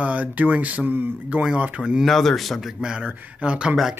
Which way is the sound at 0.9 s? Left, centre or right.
Right.